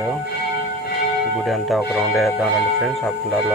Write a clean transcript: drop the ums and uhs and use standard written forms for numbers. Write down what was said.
గుడి అంతా ఒక రౌండ్ వేద్దాం రండి ఫ్రెండ్స్. ఆ పిల్లర్లు.